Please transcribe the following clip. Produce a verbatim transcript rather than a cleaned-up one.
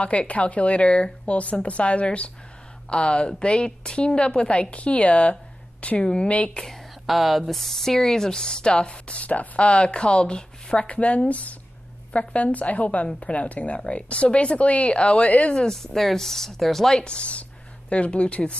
Pocket calculator, little synthesizers. Uh, they teamed up with IKEA to make uh, the series of stuff stuff uh, called Frekvens. Frekvens? I hope I'm pronouncing that right. So basically, uh, what it is is there's there's lights, there's Bluetooth.